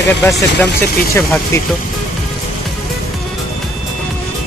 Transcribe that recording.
अगर बस एकदम से पीछे भागती तो।